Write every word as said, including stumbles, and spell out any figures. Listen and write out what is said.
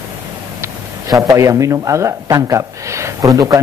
Siapa yang minum arak, tangkap. Peruntukan.